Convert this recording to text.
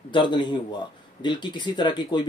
दर्द नहीं हुआ, दिल की किसी तरह की कोई।